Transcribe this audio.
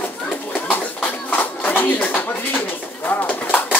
Подвигайся, подвигайся. Да.